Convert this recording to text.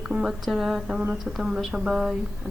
বাচ্চারা, কেমন আছো তোমরা সবাই?